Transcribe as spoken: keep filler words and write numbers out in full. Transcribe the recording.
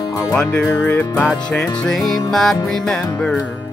I wonder if by chance they might remember.